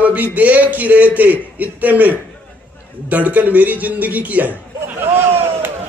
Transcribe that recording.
अभी देख ही रहे थे, इतने में धड़कन मेरी जिंदगी की आई।